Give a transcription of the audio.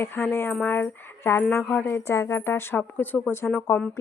এখানে আমার রান্নাঘরের জায়গাটা সব কিছু গোছানো কমপ্লিট।